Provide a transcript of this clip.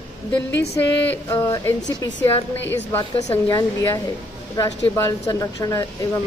दिल्ली से NCPCR ने इस बात का संज्ञान लिया है, राष्ट्रीय बाल संरक्षण एवं